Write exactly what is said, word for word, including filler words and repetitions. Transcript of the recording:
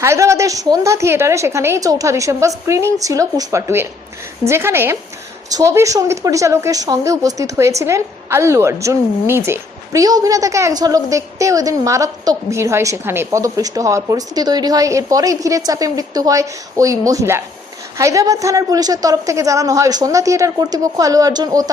হায়দ্রাবাদের সন্ধ্যা থিয়েটারে সেখানেই চৌঠা ডিসেম্বর স্ক্রিনিং ছিল পুষ্পা টু এর, যেখানে ছবির সঙ্গীত পরিচালকের সঙ্গে উপস্থিত হয়েছিলেন আল্লু অর্জুন নিজে। প্রিয় অভিনেতাকে এক ঝলক দেখতে ওই দিন মারাত্মক ভিড় হয় সেখানে, পদপৃষ্ট হওয়ার পরিস্থিতি তৈরি হয়। এরপরেই ভিড়ের চাপে মৃত্যু হয় ওই মহিলার। হায়দ্রাবাদ থানার পুলিশের তরফ থেকে জানানো হয়, সন্ধ্যা থিয়েটার কর্তৃপক্ষ আল্লু অর্জুন ও